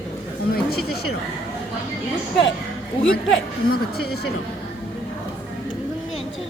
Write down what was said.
어머니 치즈 싫어. 우유팩! 우유팩! 엄마 그 치즈 싫어. 근데 치즈.